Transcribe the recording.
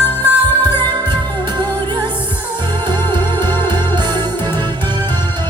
마음 들켜버렸어요.